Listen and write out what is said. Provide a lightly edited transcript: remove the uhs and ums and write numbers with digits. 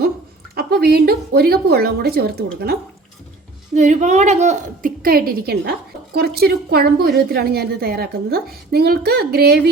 അപ്പോൾ വീണ്ടും 1 കപ്പ് വെള്ളം കൂടെ ചേർത്ത് കൊടുക്കണം. ഇത് ഒരുപാടങ്ങ് തിക്കായിട്ടിരിക്കണ്ട, കുറച്ചൊരു കുഴമ്പ് പരുവത്തിലാണ് ഞാനിത് തയ്യാറാക്കുന്നത്. നിങ്ങൾക്ക് ഗ്രേവി